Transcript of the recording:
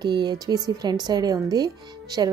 HVC front సైడే ఉంది.